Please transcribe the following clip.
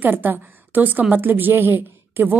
करता तो उसका मतलब यह है कि वो।